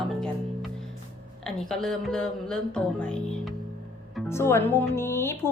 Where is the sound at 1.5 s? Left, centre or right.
Centre.